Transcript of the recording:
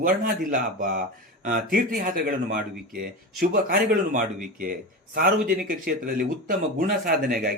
ಸುವರ್ಣಾದಿ ಲಾಭ, ತೀರ್ಥಯಾತ್ರೆಗಳನ್ನು ಮಾಡುವಿಕೆ, ಶುಭ ಕಾರ್ಯಗಳನ್ನು ಮಾಡುವಿಕೆ, ಸಾರ್ವಜನಿಕ ಕ್ಷೇತ್ರದಲ್ಲಿ ಉತ್ತಮ ಗುಣ ಸಾಧನೆಗಾಗಿ.